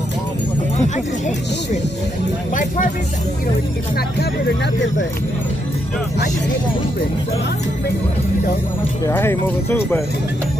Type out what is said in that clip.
I just hate moving. My apartment's, you know, it's not covered or nothing, but I just hate moving. So, you know. Yeah, I hate moving too, but.